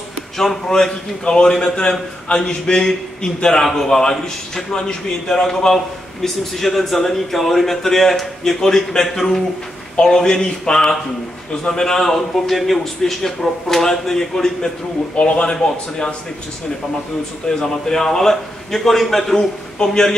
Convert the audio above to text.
Že on proletí tím kalorimetrem, aniž by interagoval. A když řeknu, aniž by interagoval, myslím si, že ten zelený kalorimetr je několik metrů olověných plátů. To znamená, on poměrně úspěšně prolétne několik metrů olova nebo oceli, já si teď přesně nepamatuju, co to je za materiál, ale několik metrů poměrně